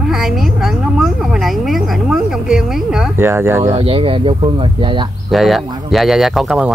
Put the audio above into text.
Hai miếng lại nó mướn ngoài này miếng rồi nó mướn trong kia miếng nữa. Dạ dạ dạ. Vậy vô Phương rồi. Dạ dạ. Dạ dạ. Dạ dạ dạ con cảm ơn.